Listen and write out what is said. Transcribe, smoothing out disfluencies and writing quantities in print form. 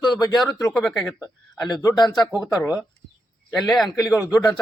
ಬಗ್ಗೆ ಯಾರು ತಿಳ್ಕೊಬೇಕಾಗಿತ್ತು. ಅಲ್ಲಿ ದುಡ್ಡು ಹಂಚಕ್ಕೆ ಹೋಗ್ತಾರೋ, ಎಲ್ಲೇ ಅಂಕಲ್ಗಳು ದುಡ್ಡು ಹಂಚ.